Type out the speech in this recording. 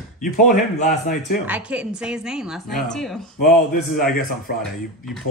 You pulled him last night too. I couldn't say his name last night too. Well, this is, I guess, on Friday. You pulled.